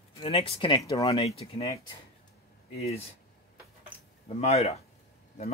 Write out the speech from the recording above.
The next connector I need to connect is the motor. The